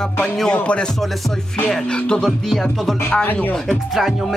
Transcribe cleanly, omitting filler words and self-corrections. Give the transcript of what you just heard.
Apañó, por eso le soy fiel. Todo el día, todo el año. Extraño me.